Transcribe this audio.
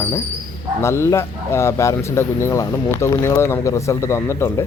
നല്ല പാരൻസിന്റെ കുഞ്ഞുങ്ങളാണ്. മൂത്ത കുഞ്ഞുങ്ങൾ നമുക്ക് റിസൾട്ട് തന്നിട്ടുണ്ട്.